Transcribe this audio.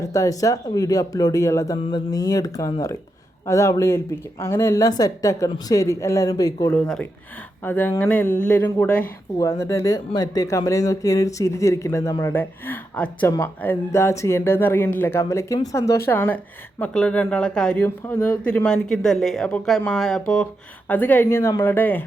അടുത്ത ആഴ്ച video upload ചെയ്യാനുള്ളതാണ്, നീ എടുക്കണം എന്ന് പറയും. അത് അവളെ ഏൽപ്പിക്കും. അങ്ങനെ എല്ലാം സെറ്റാക്കണം. ശരി, എല്ലാവരും പോയിക്കോളൂ എന്ന് പറയും. അതങ്ങനെ എല്ലാവരും കൂടെ പോവുക. എന്നിട്ട് അതിൽ മറ്റേ കമലയെ നോക്കി ഇങ്ങനെ ഒരു ചിരി ചിരിക്കുന്നുണ്ട് നമ്മളുടെ അച്ചമ്മ. എന്താ ചെയ്യേണ്ടതെന്ന് അറിയണില്ല. കമലയ്ക്കും സന്തോഷമാണ്, മക്കളുടെ രണ്ടാളെ കാര്യവും ഒന്ന് തീരുമാനിക്കുന്നതല്ലേ. അപ്പോൾ അത് കഴിഞ്ഞ് നമ്മളുടെ.